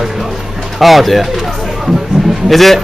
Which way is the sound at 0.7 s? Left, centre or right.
Centre.